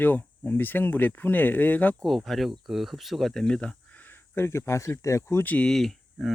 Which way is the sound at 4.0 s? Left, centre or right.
Left.